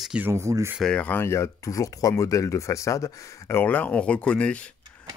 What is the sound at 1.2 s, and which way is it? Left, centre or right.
Speech, left.